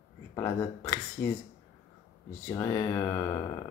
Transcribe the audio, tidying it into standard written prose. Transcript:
Je n'ai pas la date précise. Je dirais.